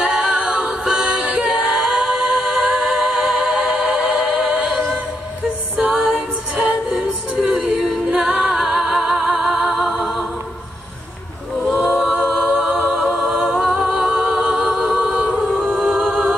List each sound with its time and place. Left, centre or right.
0.0 s music: right
5.8 s music: right
7.5 s a capella: centre
8.6 s music: centre
12.0 s a capella: centre
12.4 s a capella: right
15.7 s music: centre